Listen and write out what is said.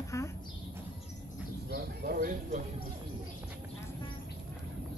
คะ It's very interesting to see.